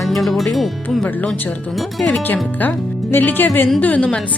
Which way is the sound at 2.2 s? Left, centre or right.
Left.